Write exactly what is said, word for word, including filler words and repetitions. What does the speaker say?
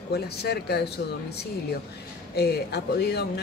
Escuela cerca de su domicilio, eh, ha podido aunar.